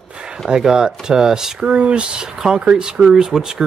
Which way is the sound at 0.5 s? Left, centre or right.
Centre.